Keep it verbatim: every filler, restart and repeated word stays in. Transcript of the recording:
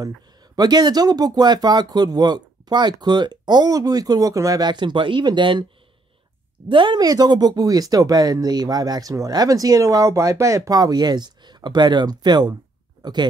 But again, the Jungle Book one I thought could work, probably could, all those movies could work in live action, but even then, the animated Jungle Book movie is still better than the live action one. I haven't seen it in a while, but I bet it probably is a better film. Okay.